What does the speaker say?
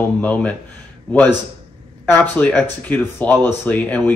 Moment was absolutely executed flawlessly, and we